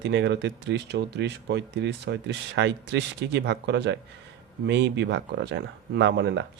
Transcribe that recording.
3 11 33, 34, 35, 36, 37কে কি ভাগ করা যায়? মেবি ভাগ করা যায় না, না মানে না।